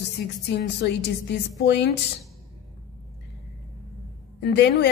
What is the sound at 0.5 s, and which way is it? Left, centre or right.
A woman's voice, left.